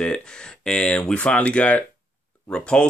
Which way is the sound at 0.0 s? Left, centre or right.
Centre.